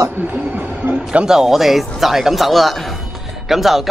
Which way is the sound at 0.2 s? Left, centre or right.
Right.